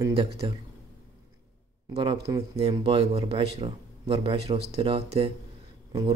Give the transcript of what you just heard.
Inductor. ضربتهم 2 pi ضرب 10 ضرب 10 أس 3.